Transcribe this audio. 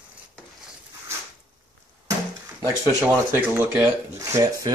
Next fish I want to take a look at is a catfish.